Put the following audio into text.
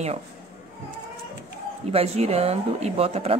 ó. E vai girando e bota pra